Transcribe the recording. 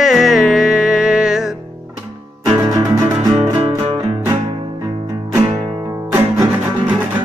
(no speech)